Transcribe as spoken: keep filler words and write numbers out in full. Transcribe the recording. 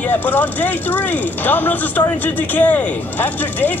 Yet, but on day three, Domino's is starting to decay. After day